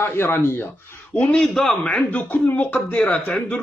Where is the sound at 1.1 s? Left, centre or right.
Centre.